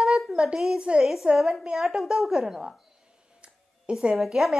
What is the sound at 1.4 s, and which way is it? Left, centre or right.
A woman's voice, centre.